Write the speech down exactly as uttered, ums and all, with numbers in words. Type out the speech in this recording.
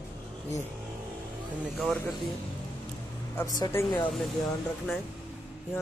ये हमने कवर कर दिया। अब सेटिंग में आपने ध्यान रखना है। यहाँ।